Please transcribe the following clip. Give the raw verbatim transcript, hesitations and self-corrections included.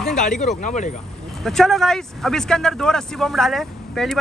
गाड़ी को रोकना पड़ेगा। तो चलो गाइस अब इसके अंदर दो रस्सी बम डाले। पहली बार।